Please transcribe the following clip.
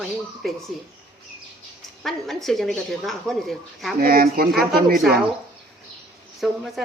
เฮงเป็นสิ มันซื้อจังได๋ก็ถืกเนาะ คนนี่ถืก ถาม แม่น คนมีดวง สมว่าซั